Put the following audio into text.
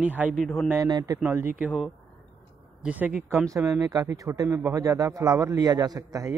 Hybrid हो, नए नए टेक्नोलॉजी के हो, जिससे कि कम समय में काफ़ी छोटे में बहुत ज़्यादा फ्लावर लिया जा सकता है।